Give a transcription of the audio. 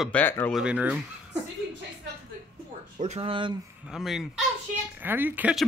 A bat in our living room. See if you can chase it out to the porch. We're trying. I mean, oh shit. How do you catch a